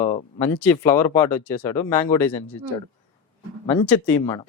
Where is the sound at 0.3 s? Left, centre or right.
Centre.